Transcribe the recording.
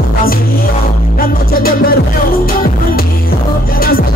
Vacío, las noches de perreo.